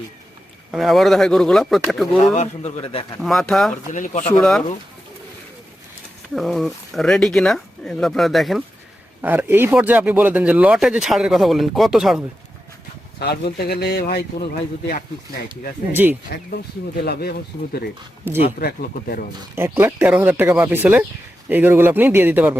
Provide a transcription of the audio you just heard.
আমি আবারও দেখাই গরুগুলো, প্রত্যেকটা গরুর আবার সুন্দর করে দেখান। মাথা, অরিজিনালি কটা চূড়া গরু। এবং রেডি কিনা এগুলো আপনারা দেখেন। আর এই পর্যায়ে আপনি বলে দেন যে লটে যে ছাড়ের কথা বলেন, কত ছাড় হবে? ছাড় বলতে গেলে ভাই, কোনো ভাই যদি 8 পিস নেয়, ঠিক আছে, জি। একদম সীমিত লাভে এবং সীমিত রেট, মাত্র 1,13,000। 1,13,000 টাকা পার পিস হলে এই গরুগুলো আপনি দিয়ে দিতে পারবেন।